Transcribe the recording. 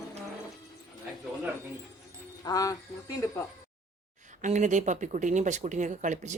ആ വൃത്തിയുണ്ട് ഇപ്പൊ. അങ്ങനെ ഇതേ പപ്പിക്കുട്ടീനെയും പശുക്കുട്ടീനെയൊക്കെ കളിപ്പിച്ച്.